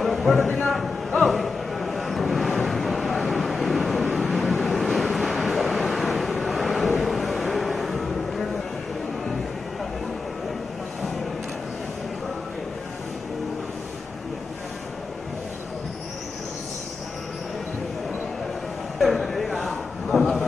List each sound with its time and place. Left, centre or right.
0.4 s a man's voice: left
1.2 s vehicle: centre
18.9 s a sound: centre